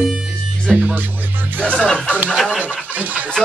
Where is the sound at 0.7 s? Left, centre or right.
Right.